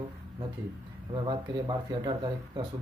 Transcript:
નથી. હવે વાત કરીએ 12થી 18 તારીખ સુધી.